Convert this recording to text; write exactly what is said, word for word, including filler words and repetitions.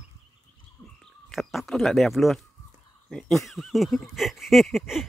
Cắt tóc rất là đẹp luôn.